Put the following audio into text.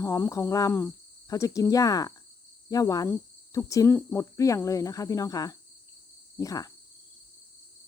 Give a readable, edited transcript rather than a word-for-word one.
หอมของลำเขาจะกินหญ้าหวานทุกชิ้นหมดเกลี้ยงเลยนะคะ พี่น้องคะ นี่ค่ะ